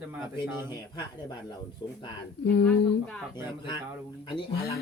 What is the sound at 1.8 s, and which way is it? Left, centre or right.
Speech, centre.